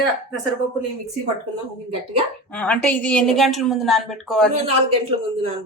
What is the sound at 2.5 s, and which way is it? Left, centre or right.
A woman's voice, centre.